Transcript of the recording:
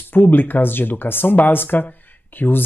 Públicas de Educação Básica que os